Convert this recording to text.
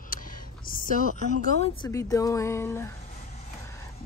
So I'm going to be doing